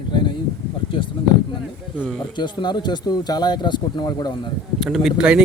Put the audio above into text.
Train అయ్యి work చేస్తడం జరుగుతుందండి. Work చేస్తున్నారు, చేస్తూ చాలా ఎకరాస్ కొట్టిన వాళ్ళు కూడా ఉన్నారు. అంటే మీరు ట్రైనింగ్.